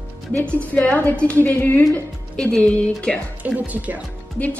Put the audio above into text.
Des petites fleurs, des petites libellules et des cœurs. Et des petits cœurs. Des petits